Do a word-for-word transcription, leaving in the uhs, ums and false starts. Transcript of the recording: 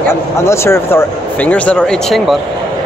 I'm, I'm not sure if it's our fingers that are itching, but.